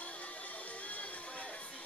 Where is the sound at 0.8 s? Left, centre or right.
Left.